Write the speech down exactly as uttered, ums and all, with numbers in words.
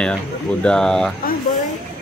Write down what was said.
Ya, udah. Oh, boleh.